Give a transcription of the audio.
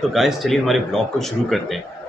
तो गाइस चलिए हमारे ब्लॉग को शुरू करते हैं।